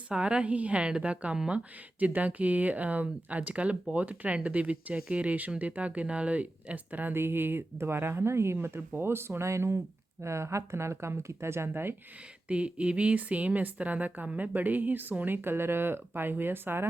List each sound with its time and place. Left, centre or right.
0.1 s a woman's voice: centre
7.1 s speech: right
8.5 s speech: right
12.5 s a woman's voice: right